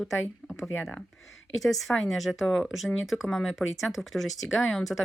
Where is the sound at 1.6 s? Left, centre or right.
Centre.